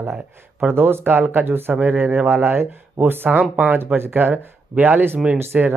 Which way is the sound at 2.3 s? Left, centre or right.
Right.